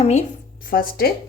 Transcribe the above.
আমি ফার্স্টে।